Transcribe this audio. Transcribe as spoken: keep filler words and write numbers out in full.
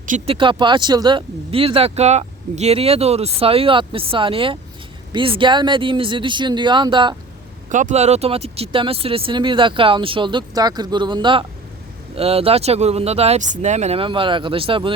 Kilitli kapı açıldı. Bir dakika geriye doğru sayıyor, altmış saniye. Biz gelmediğimizi düşündüğü anda kapılar otomatik kilitleme süresini bir dakika almış olduk. Dokker grubunda, e, Dacia grubunda da hepsinde hemen hemen var arkadaşlar. Bunu